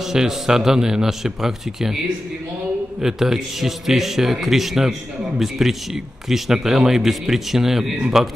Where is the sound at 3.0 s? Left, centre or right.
Centre.